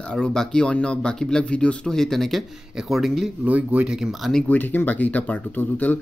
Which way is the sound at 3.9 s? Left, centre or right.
Centre.